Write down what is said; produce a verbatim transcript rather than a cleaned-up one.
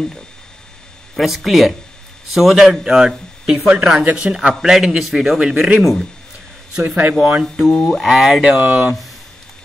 Press clear. So the uh, default transaction applied in this video will be removed. So if I want to add uh,